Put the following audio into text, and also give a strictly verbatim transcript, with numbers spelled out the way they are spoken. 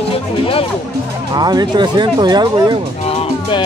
Y algo. Ah, mil trescientos y algo lleva. No, hombre.